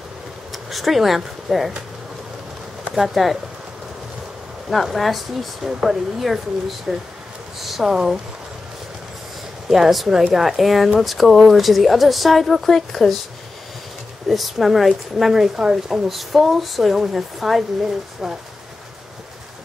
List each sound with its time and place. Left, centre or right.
0.5 s speech: centre
2.9 s a woman's voice: centre
4.6 s a woman's voice: centre
7.9 s speech: centre
9.7 s a woman's voice: centre
14.3 s a woman's voice: centre
15.5 s speech: centre
16.1 s a woman's voice: centre